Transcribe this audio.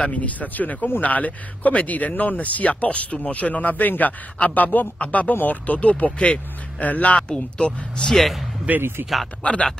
L'amministrazione comunale, come dire, non sia postumo, cioè non avvenga a babbo morto dopo che la appunto si è verificata. Guardate.